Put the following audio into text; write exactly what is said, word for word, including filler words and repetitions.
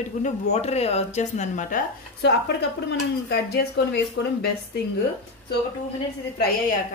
పెట్టుకుంటే వాటర్ వచ్చేస్తుంది అనమాట. సో అప్పటికప్పుడు మనం కట్ చేసుకొని వేసుకోవడం best thing. So ఒక టూ మినిట్స్ ఇది ఫ్రై అయ్యాక.